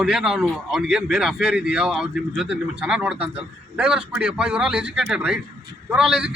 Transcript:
ಅವನಿಗೇನು ಬೇರೆ ಅಫೇರ್ ಇದೆಯಾ? ಅವ್ನು ನಿಮ್ಮ ಜೊತೆ ನಿಮ್ಗೆ ಚೆನ್ನಾಗಿ ನೋಡ್ಕಂತಲ್ಲ, divorce ಕೊಡಿಯಪ್ಪ. You're all educated, right? You're all educated.